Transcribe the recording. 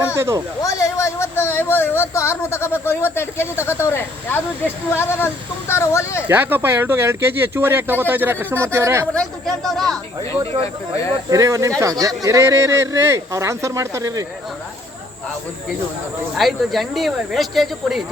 ಅಂತಿದು. ಓಲೆ ಇವತ್ತು 600 ತಗೋಬೇಕು, 52 ಕೆಜಿ ತಗೋತವ್ರೆ. ಯಾವ್ದು ಎಷ್ಟು ಯಾವ್ದಾರ ತುಂಬ್ತಾರ ಓಲಿ. ಯಾಕಪ್ಪ 2 ಕೆಜಿ ಹೆಚ್ಚುವರಿ ಯಾಕೆ ತಗೋತಾ ಇದ್ದೀರಾ ಕೃಷ್ಣಮೂರ್ತಿ ಅವರೇ? ರೈತರು ಕೇಳ್ತಾವ್ರ. ಇರಿ ಒಂದು ನಿಮಿಷ, ಇರಿ ಇರಿ ಇರಿ ಇರಿ, ಅವ್ರು ಆನ್ಸರ್ ಮಾಡ್ತಾರೆ, ಇರಿ. ಆಯ್ತು, ಜಂಡಿ ವೇಸ್ಟೇಜ್ ಕೊಡಿ.